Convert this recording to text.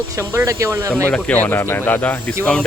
100% होणार नाही 100% होणार नाही दादा. डिस्काउंट.